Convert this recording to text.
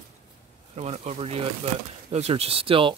I don't want to overdo it, but those are just still